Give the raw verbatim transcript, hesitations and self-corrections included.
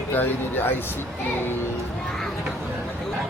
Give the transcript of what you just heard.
Kita hari ini di I C A.